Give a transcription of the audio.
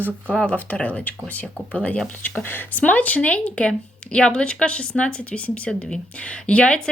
Склала в тарелочку. Ось я купила яблучко. Смачненьке. Яблучко 16,82. Яйця.